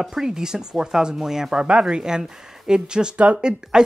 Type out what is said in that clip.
A pretty decent 4,000 milliamp hour battery, and it just does it. I